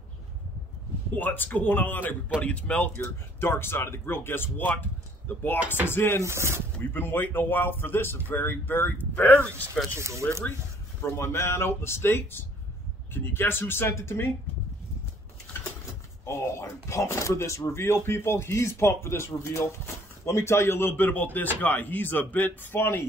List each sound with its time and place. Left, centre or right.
1.1 s speech: left
3.0 s speech: left
6.2 s speech: right
6.8 s speech: left
9.9 s speech: right
11.0 s speech: left
16.3 s speech: left